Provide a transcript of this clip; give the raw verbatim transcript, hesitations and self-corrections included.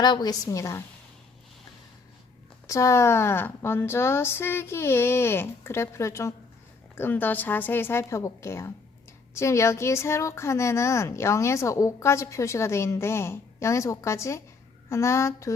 알아보겠습니다. 자, 먼저 슬기의 그래프를 조금 더 자세히 살펴볼게요. 지금 여기 세로 칸에는 영에서 오까지 표시가 되어 있는데 영에서 오까지 하나, 둘,